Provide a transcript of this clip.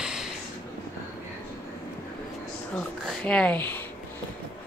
Okay.